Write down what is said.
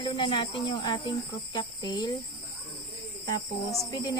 Halo na natin yung ating fruit cocktail. Tapos, pwede na